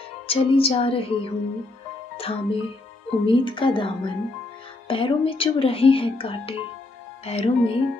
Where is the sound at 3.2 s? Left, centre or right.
Left.